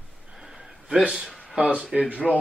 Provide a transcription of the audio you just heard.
This has a drawer.